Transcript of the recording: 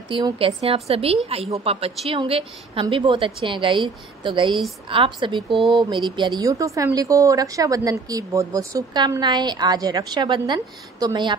हूँ। कैसे हैं आप सभी? I hope आप अच्छे होंगे। हम भी बहुत अच्छे हैं गाइस। तो गाइस आप सभी को, मेरी प्यारी यूट्यूब फैमिली को रक्षाबंधन की बहुत बहुत शुभकामनाएं। आज है रक्षाबंधन, तो मैं यहाँ।